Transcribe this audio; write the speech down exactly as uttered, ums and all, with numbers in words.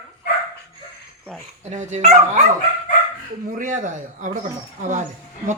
എന്നാ വെച്ചാൽ വാല് മുറിയാതായോ? അവിടെ കണ്ടോ ആ വാല്?